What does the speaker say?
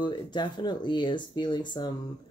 Definitely is feeling some